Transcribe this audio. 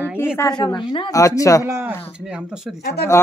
अच्छा। कुछ नहीं, हम तो।